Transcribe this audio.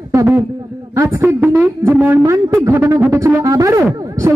তবে আজকের দিনে যে মর্মান্তিক ঘটনা ঘটেছিল, আবারও সেই।